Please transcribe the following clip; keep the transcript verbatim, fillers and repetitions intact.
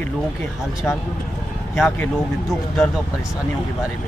लोगों के हालचाल, यहाँ के लोगों के दुख दर्द और परेशानियों के बारे में।